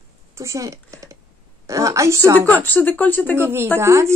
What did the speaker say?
Tu się... A i ściągacz. Przy dekolcie tego nie widać. Tak nie.